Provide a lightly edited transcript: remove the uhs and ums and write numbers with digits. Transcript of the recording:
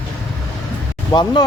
വന്ന.